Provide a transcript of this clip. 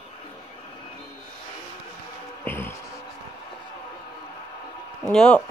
Yep.